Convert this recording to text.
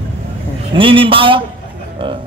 Nini mbaya?